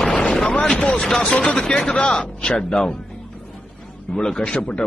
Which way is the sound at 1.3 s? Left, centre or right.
Left.